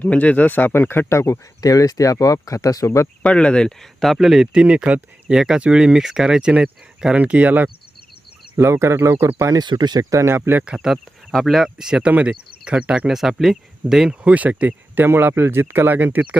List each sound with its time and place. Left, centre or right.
0.0 s speech: left
1.6 s speech: left
3.2 s speech: centre
4.0 s speech: centre
4.5 s speech: centre
7.2 s speech: right
8.5 s speech: right
10.2 s speech: right
10.8 s speech: centre
13.1 s speech: centre
14.3 s speech: right
15.0 s speech: right